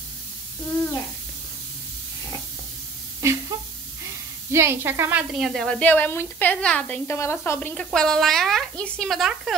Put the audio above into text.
Minha. Gente, a que a madrinha dela deu é muito pesada, então ela só brinca com ela lá em cima da cama.